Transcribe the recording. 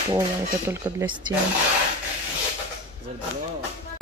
пола, это только для стен.